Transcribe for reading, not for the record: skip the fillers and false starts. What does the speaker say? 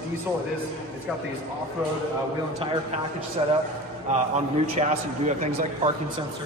Diesel. It's got these off-road wheel and tire package set up on the new chassis. You do have things like parking sensors.